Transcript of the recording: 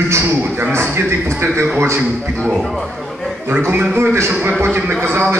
Чують, а не сидіти і пустити очі в підлогу. Рекомендуйте, щоб ви потім не казали,